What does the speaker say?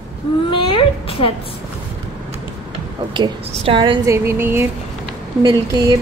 Meerkat. Okay, star and जेवी ने ये मिलके ये।